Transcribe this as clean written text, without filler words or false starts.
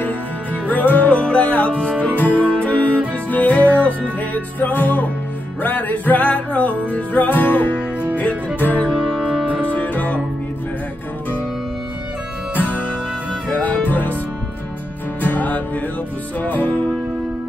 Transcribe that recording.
He rode out the storm, took his nails and headstrong. Right is right, wrong is wrong. Hit the dirt, brush it off, get back on. God bless him, God help us all.